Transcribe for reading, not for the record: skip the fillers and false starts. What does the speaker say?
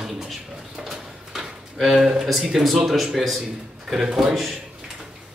Pronto. A seguir temos outra espécie de caracóis.